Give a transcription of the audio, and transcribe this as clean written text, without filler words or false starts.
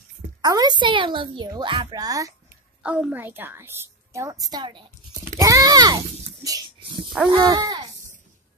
I want to say I love you, Abra. Oh my gosh. Don't start it. Ah! I'm not.